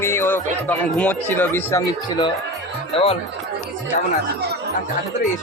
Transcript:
ও তখন ঘুমোচ্ছিল, বিশ্রাম নিচ্ছিল। বল কেমন আছিস? আচ্ছা, তোর।